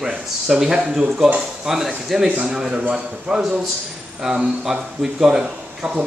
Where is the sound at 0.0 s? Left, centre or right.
Centre.